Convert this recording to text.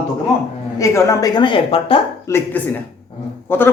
কেমন? এই কারণে আমরা এখানে এর পার্টটা লিখতেছি না। কথাটা।